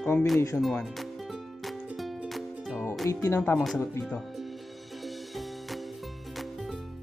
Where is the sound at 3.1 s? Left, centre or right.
Left.